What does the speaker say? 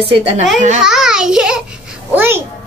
Sit, anak, Very ha? high. Wait.